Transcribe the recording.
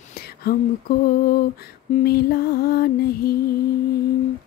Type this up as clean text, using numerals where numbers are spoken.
हमको मिला नहीं।